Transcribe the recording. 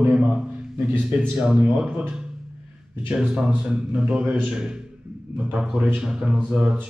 Nema neki specijalni odvod, već jednostavno se nadoveže, na tako reći, na kanalizaciju.